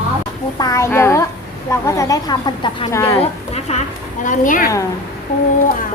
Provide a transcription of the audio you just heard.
ปูตายเยอะ เราก็จะได้ทำผลิตภัณฑ์เยอะนะคะแต่ตอนเนี้ย ปู